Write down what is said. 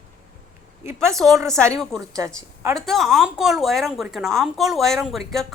இப்போ ஷோல்டர் சரிவு குறிச்சாச்சு. அடுத்து ஆம்கோல் உயரம் குறிக்கணும். ஆம்கோல் உயரம் குறிக்க